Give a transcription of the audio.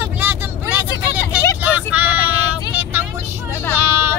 بنادم اللي كيتلاقى وكيطول شوية.